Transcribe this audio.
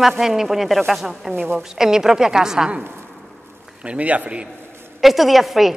Me hacen ni puñetero caso en mi box, en mi propia casa. Es mi día free. Es tu día free.